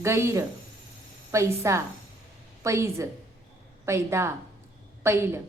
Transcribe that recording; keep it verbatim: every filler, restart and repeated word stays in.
गैर, पैसा, पैज, पैदा, पैल.